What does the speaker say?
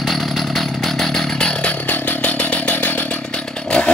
(no speech)